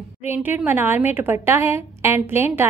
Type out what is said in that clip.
Printed मनार में दुपट्टा है and plane.